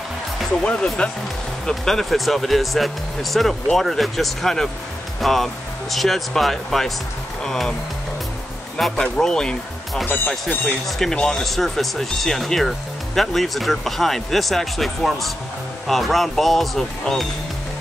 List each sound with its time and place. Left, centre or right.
0.7 s speech: centre
8.7 s speech: centre
10.0 s speech: left
10.6 s speech: centre